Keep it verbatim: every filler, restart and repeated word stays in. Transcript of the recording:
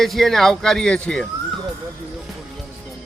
છીએ અને આવકારીએ છીએ.